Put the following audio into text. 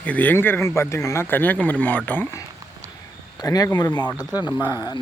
இது எங்கே இருக்குன்னு பார்த்தீங்கன்னா கன்னியாகுமரி மாவட்டம். கன்னியாகுமரி மாவட்டத்தில் நம்ம